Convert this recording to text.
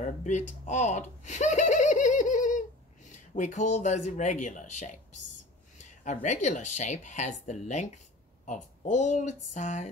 A bit odd. We call those irregular shapes. A regular shape has the length of all its sides.